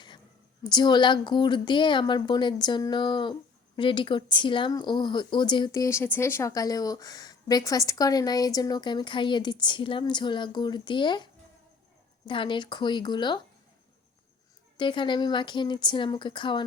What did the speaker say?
ঝোলা গুড় দিয়ে আমার বোনের জন্য রেডি করছিলাম। ও ও যেহেতু এসেছে সকালে, ও ব্রেকফাস্ট করে না, এই জন্য ওকে আমি খাইয়ে দিচ্ছিলাম ঝোলা গুড় দিয়ে ধানের খইগুলো। তো এখানে আমি মাখিয়ে নিচ্ছিলাম ওকে খাওয়ানো।